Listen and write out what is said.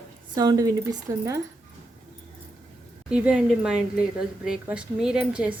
Sound వినిపిస్తుందా? ఇవే అండి మా ఇంట్లో ఈరోజు బ్రేక్ఫాస్ట్. మీరేం చేస్తారు?